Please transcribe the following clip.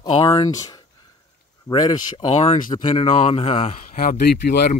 orange, reddish orange, depending on how deep you let them